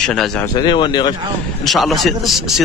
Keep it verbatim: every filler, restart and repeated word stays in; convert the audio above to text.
أنا عاوتاني واني غاش ان شاء الله سي, سي.